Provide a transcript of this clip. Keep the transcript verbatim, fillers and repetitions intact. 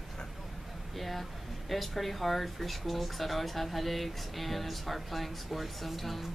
Yeah, it was pretty hard for school because I'd always have headaches, and it was hard playing sports sometimes.